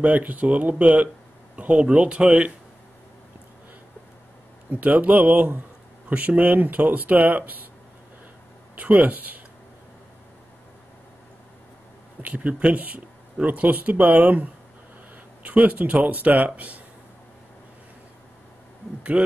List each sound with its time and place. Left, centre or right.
0.0 s speech: right
4.6 s speech: right
8.7 s speech: right
12.2 s speech: right
19.1 s speech: centre